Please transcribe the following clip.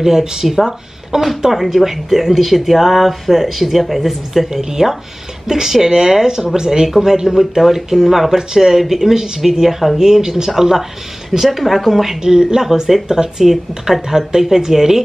ليها بالشفاء. ومن طون عندي شي ضياف عزاز بزاف عليا، داكشي علاش غبرت عليكم هاد المدة، ولكن ما غبرتش، ما جيتش بيديا خاويين. جيت ان شاء الله نشارك معكم واحد la recette غتقدها الضيفه ديالي.